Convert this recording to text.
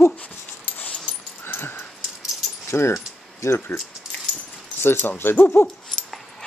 Come here. Get up here. Say something. Say whoop whoop.